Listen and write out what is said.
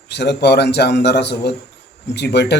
शरद पवारांच्या आमदारासोबत तुमची बैठक.